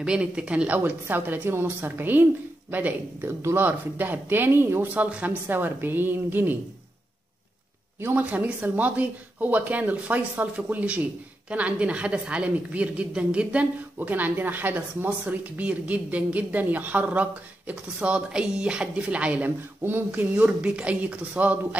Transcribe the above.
بين كان الأول 39 ونص 40، بدأ الدولار في الذهب تاني يوصل 45 جنيه. يوم الخميس الماضي هو كان الفيصل في كل شيء. كان عندنا حدث عالمي كبير جدا جدا، وكان عندنا حدث مصري كبير جدا جدا يحرك اقتصاد أي حد في العالم، وممكن يربك أي اقتصاد.